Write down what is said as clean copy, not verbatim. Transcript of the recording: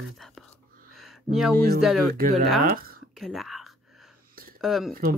Miaouss de Galar. Galar.